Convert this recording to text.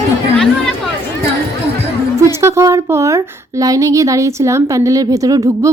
ফুচকা খাওয়ার পর লাইনে গিয়ে দাঁড়িয়েছিলাম, প্যান্ডেলের ভেতরে ঢুকবো।